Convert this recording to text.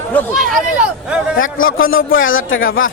1,90,000 টাকা। বাহ।